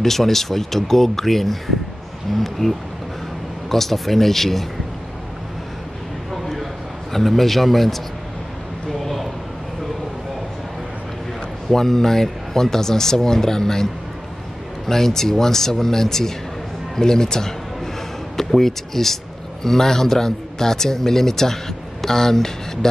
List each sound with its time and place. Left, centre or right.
0.0 s speech: centre
6.4 s a sound: centre
11.7 s speech: centre
14.9 s speech: centre
18.5 s speech: centre